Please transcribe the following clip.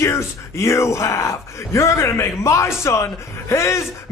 Excuse you have. You're gonna make my son his.